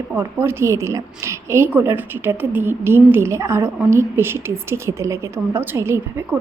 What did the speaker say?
পরপর দিয়ে দিলাম। এই গোলা রুটিটাতে ডিম দিলে আরও অনেক বেশি টেস্টি খেতে লাগে। তোমরাও চাইলে এইভাবে।